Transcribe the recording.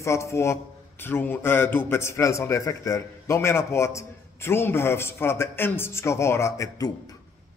För att få dopets frälsande effekter. De menar på att tron behövs för att det ens ska vara ett dop.